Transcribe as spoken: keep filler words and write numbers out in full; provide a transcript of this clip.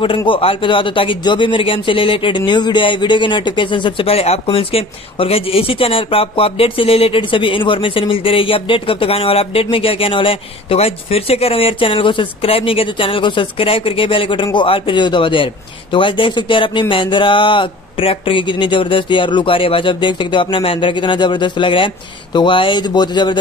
Button को all पे दबा दो ताकि जो भी मेरे गेम से related new video आए, वीडियो के नोटिफिकेशन सबसे पहले आपको मिल सके। और गाइस इसी चैनल पर आपको अपडेट से रिलेटेड सभी इन्फॉर्मेशन मिलती रहेगी। अपडेट कब तक आने वाला, अपडेट में क्या क्या आने वाला है। तो गाइस फिर से कह रहा हूँ यार, चैनल को सब्सक्राइब नहीं किया तो चैनल को सब्सक्राइब करके बेल बटन को ऑल पर जरूर दबा दो यार। तो गाइस देख सकते हो यार अपनी महिंद्रा ट्रैक्टर की कितनी जबरदस्त यार लुक आ रही है भाई साहब, देख सकते हो अपना महिंद्रा कितना जबरदस्त लग रहा है। तो गाइस बहुत जबरदस्त।